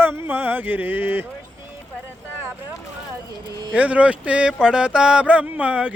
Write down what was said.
ब्रह्मगिरी. दृष्टी परता ब्रह्मगिरी. हे दृष्टी पडता ब्रह्मगिरी.